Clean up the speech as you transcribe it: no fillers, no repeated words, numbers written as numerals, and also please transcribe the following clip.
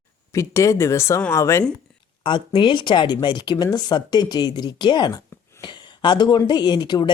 പിറ്റേ ദിവസം അവൻ അഗ്നിയിൽ ചാടി മരിക്കുമെന്ന് സത്യം ചെയ്തിരിക്കുകയാണ്. അതുകൊണ്ട് എനിക്ക്.